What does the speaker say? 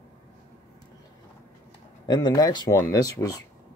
And the next one, this was